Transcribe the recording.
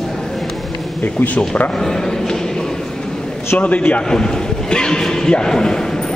E qui sopra sono dei diaconi. Diaconi.